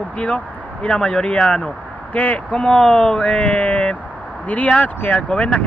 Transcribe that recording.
Curtido y la mayoría no. ¿Cómo dirías que Alcobendas, que